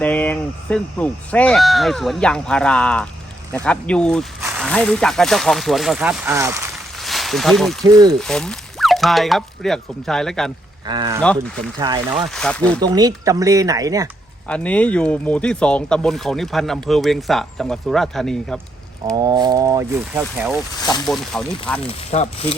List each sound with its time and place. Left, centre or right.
0.0 s speech: centre
7.9 s speech: centre
8.2 s speech: centre
10.8 s speech: centre
11.2 s speech: centre
12.8 s speech: centre
14.4 s speech: centre
19.1 s speech: centre
20.8 s speech: centre
21.3 s speech: centre
21.8 s speech: centre